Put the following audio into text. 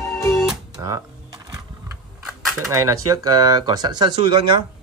Đó. Chiếc này là chiếc có sẵn Sansui các anh nhá.